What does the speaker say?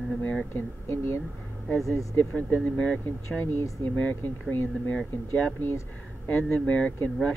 American Indian, as is different than the American Chinese, the American Korean, the American Japanese, and the American Russian.